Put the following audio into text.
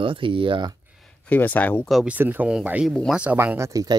Thì khi mà xài hữu cơ vi sinh 007 Bumas băng thì cây.